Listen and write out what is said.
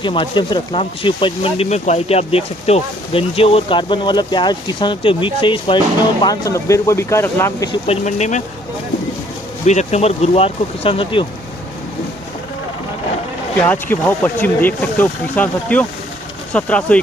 के माध्यम से रतलाम कृषि उपज मंडी में क्वालिटी आप देख सकते हो। गंजे और कार्बन वाला प्याज किसान साथियों मिक्स है इस क्वालिटी में और 590 रुपये बिका रतलाम कृषि उपज मंडी में 20 अक्टूबर गुरुवार को किसान साथियों। प्याज के भाव पश्चिम देख सकते हो किसान साथियों 1700।